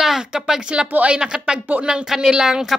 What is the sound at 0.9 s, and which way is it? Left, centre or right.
Speech, right.